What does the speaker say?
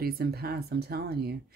And past, I'm telling you.